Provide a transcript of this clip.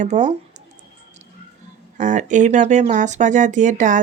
নেব। আর এইভাবে মাছ ভাজা দিয়ে ডাল।